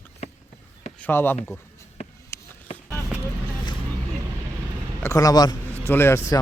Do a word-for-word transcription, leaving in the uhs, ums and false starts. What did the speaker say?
সব আমগো। এখন আবার চলে আসছি।